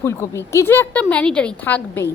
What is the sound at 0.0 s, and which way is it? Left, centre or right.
A woman's voice, centre.